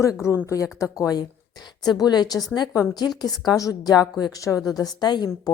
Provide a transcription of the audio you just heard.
Ґрунту як такої. Цибуля і часник вам тільки скажуть дякую, якщо ви додасте їм.